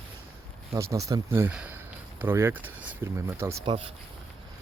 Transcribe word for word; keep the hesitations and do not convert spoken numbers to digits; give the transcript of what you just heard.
Nasz następny projekt z firmy Metal Spaw.